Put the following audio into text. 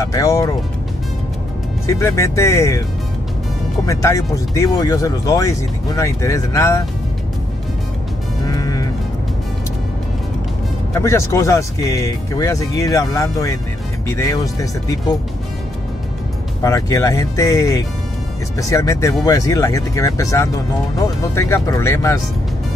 Peor, o simplemente un comentario positivo, yo se los doy sin ningún interés de nada. Hay muchas cosas que voy a seguir hablando en videos de este tipo para que la gente, especialmente vuelvo a decir, la gente que va empezando, no tenga problemas.